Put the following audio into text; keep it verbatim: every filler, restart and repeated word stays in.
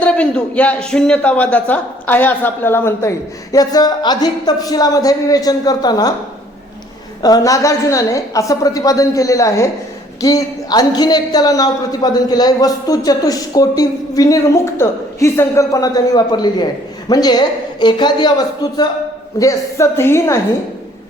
केंद्रबिंदू या शून्यतावादाचा आहे असं आपल्याला म्हणता येईल. याचं अधिक तपशिलामध्ये विवेचन करताना अ, नागार्जुनाने असं प्रतिपादन केलेलं आहे की आणखीन एक त्याला नाव प्रतिपादन केलं आहे, वस्तू चतुष्कोटी विनिर्मुक्त ही संकल्पना त्यांनी वापरलेली आहे. म्हणजे एखाद्या वस्तूचं म्हणजे सतही नाही.